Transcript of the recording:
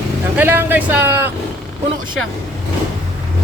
Ang kailangan guys, puno siya.